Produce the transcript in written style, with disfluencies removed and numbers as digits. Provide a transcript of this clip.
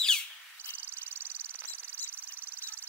(no speech)